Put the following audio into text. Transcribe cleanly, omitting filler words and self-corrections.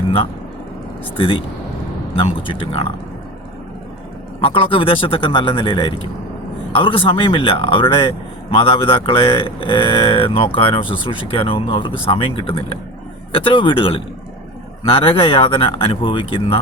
സ്ഥിതി നമുക്ക് ചുറ്റും കാണാം. മക്കളൊക്കെ വിദേശത്തൊക്കെ നല്ല നിലയിലായിരിക്കും. അവർക്ക് സമയമില്ല. അവരുടെ മാതാപിതാക്കളെ നോക്കാനോ ശുശ്രൂഷിക്കാനോ ഒന്നും അവർക്ക് സമയം കിട്ടുന്നില്ല. എത്രയോ വീടുകളിൽ നരകയാതന അനുഭവിക്കുന്ന.